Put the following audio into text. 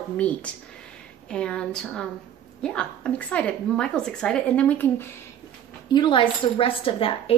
Meat. And yeah, I'm excited. Michael's excited. And then we can utilize the rest of that.